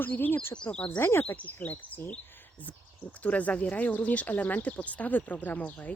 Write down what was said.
Umożliwienie przeprowadzenia takich lekcji, które zawierają również elementy podstawy programowej.